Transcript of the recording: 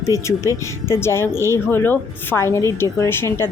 চুপে। তো যাই হোক, এই হলো ফাইনালি ডেকোরেশনটা।